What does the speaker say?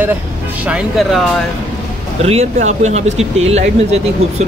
Shine कर रहा है। रियर पे आपको यहाँ पे इसकी टेल लाइट मिल जाती है खूबसूरत।